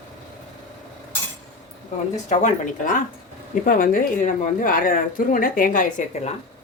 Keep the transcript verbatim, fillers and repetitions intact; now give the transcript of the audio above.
இப்போ வந்து stove on பண்ணிக்கலாம். இப்போ வந்து இது நம்ம வந்து அரை துருவன தேங்காயை சேர்த்துடலாம்.